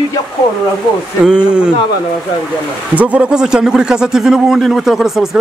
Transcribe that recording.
Ujya korora rwose n'abana bazabijyana. Nzovu, urakoze cyane kuri Kasa TV n'ubundi n'ubu utarakora subscribe.